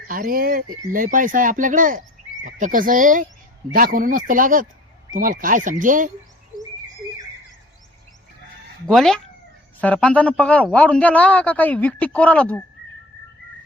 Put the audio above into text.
अरे लय पैसा आहे आपल्याकडे, फक्त कसं आहे, दाखवून नसतं लागत. तुम्हाला काय समजे? गोल्या, सरपंचानं पगार वाढून द्याला का काही विकटिक कोराला तू?